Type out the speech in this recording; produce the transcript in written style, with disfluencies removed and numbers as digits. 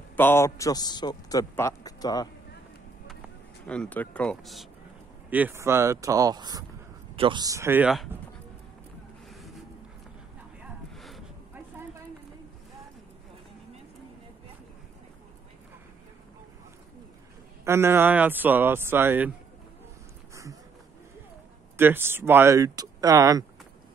Bar just up the back there, and of course your third half just here. And then as I was saying, this road.